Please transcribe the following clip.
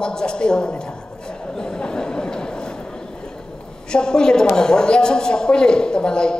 जस्तै हो भन्ने ठान्नुपर्छ। सबैले तपाईँलाई भोट दिएका छन्, सबैले तपाईँलाई।